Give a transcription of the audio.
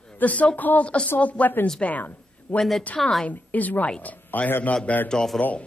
The so-called assault weapons ban, when the time is right. I have not backed off at all.